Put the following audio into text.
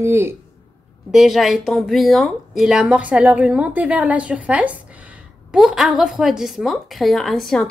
Déjà étant bouillant, il amorce alors une montée vers la surface pour un refroidissement, créant ainsi un